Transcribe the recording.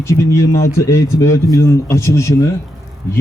2026 eğitim öğretim yılının açılışını.